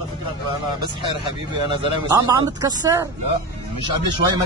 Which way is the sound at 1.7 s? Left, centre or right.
Centre.